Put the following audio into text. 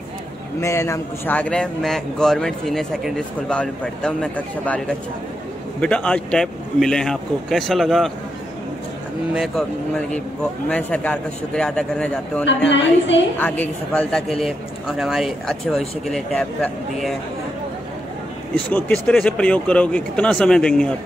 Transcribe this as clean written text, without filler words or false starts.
मेरा नाम कुशाग्र है, मैं government senior secondary school Bawal में पढ़ता हूँ। मैं कक्षा 12वीं का छात्र। बेटा, आज टैब मिले हैं आपको, कैसा लगा? मेरे को मतलब कि मैं सरकार का शुक्रिया अदा करना चाहता हूँ, उन्होंने हमारी आगे की सफलता के लिए और हमारे अच्छे भविष्य के लिए टैब दिए हैं। इसको किस तरह से प्रयोग करोगे, कितना समय देंगे आप?